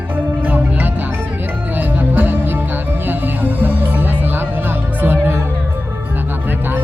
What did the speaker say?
นอกเหนือจากสิเหน็ดเหนื่อยกับภารกิจการเฮียนแล้วนะครับ เสียสละเวลาอีกส่วนหนึ่งนะครับ ในการ